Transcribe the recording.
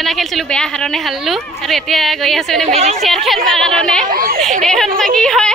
খেলছিলো, বেয়া কাৰণে হাৰলো আৰু এতিয়া গৈ আছো মানে মেজিক চেয়াৰ খেলবৰ কাৰণে। এইখন বা কি হয়।